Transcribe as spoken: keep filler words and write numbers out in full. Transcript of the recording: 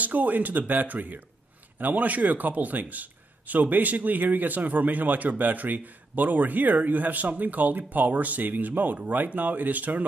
Let's go into the battery here, and I wanna show you a couple things. So basically here you get some information about your battery, but over here you have something called the power savings mode. Right now it is turned